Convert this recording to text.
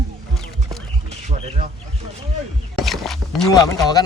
ยั่วมันเข้ากัน